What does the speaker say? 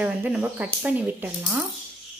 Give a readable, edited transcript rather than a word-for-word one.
வந்து நம்ம கட் பண்ணி விட்டுடலாம்.